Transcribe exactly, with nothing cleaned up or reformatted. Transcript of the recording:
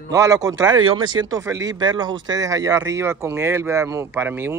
No, a lo contrario, yo me siento feliz verlos a ustedes allá arriba con él, ¿verdad? Para mí un